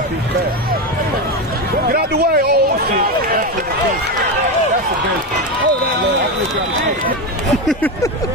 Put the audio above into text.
Get out the way. Oh, shit. That's a gangster. That's a gangster. Oh,